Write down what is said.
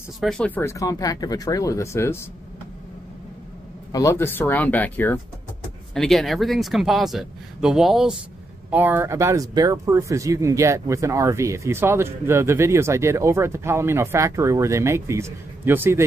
Especially for as compact of a trailer this is. I love this surround back here. And again, everything's composite. The walls are about as bear-proof as you can get with an RV. If you saw the videos I did over at the Palomino factory where they make these, you'll see they